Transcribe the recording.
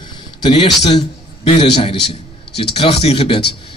Ten eerste bidden, zeiden ze. Er zit kracht in gebed.